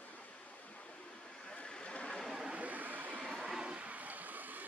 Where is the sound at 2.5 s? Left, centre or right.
Right.